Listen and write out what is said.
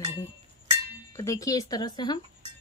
नहीं। तो देखिए इस तरह से हम।